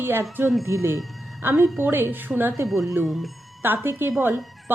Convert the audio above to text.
একজন দিলে, আমি পড়ে শোনাতে বললুম। তাতে কেবল।